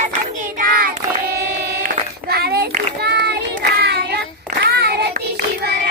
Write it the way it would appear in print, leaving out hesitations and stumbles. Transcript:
संगीताचे गावे शिकारी गाय आरती. शिवर.